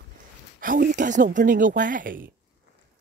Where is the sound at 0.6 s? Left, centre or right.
Right.